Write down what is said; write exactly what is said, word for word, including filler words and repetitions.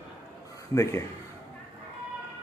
देखिए।